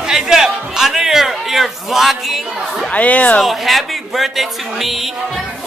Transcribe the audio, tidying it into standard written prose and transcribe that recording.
Hey Deb, I know you're vlogging. I am. So happy birthday to me.